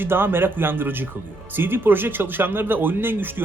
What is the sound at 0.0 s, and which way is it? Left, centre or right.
Speech, right.